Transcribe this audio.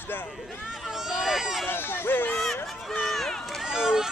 Down. Where?